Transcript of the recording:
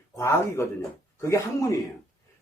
과학이거든요. 그게 학문이에요.